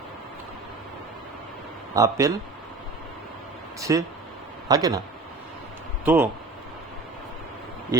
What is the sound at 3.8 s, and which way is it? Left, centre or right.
A man's voice, centre.